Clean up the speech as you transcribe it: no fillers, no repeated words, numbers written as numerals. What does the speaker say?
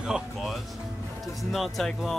Does not take long.